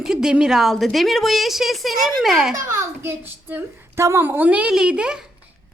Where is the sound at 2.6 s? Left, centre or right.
Right; by 5.2 s centre.